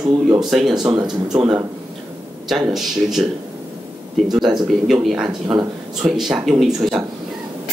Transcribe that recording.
出有声音的时候呢，怎么做呢？将你的食指顶住在这边，用力按紧，然后呢，吹一下，用力吹一下。